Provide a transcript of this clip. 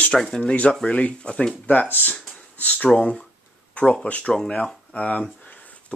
Strengthening these up really. I think that's strong, proper strong now. The